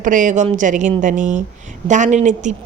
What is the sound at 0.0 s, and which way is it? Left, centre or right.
Speech, right.